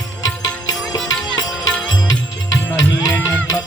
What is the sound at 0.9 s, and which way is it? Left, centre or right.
Music, left.